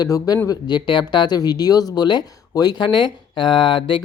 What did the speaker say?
ঢুকবেন, যে ট্যাবটা আছে ভিডিওস বলে, ওইখানে দেখবেন।